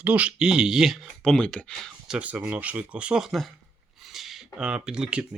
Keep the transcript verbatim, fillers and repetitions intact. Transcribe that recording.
В душ і її помити. Це все воно швидко сохне. Підлокітник.